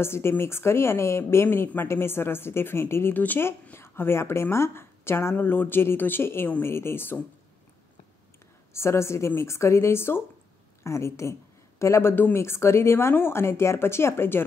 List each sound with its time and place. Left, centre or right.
0.0 s a woman's voice: left
3.2 s a woman's voice: left
8.7 s a woman's voice: left